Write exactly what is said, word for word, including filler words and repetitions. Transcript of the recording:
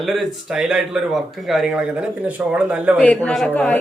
നല്ലൊരു സ്റ്റൈലായിട്ടുള്ള ഒരു വർക്കും കാര്യങ്ങളൊക്കെ തന്നെ. പിന്നെ ഷോള് നല്ല വലിപ്പമുള്ള ഷോളാണ്.